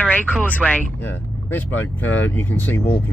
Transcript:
Causeway. Yeah, this bloke you can see walking.